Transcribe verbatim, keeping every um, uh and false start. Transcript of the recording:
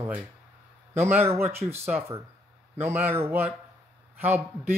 No matter what you've suffered, no matter what, how deep.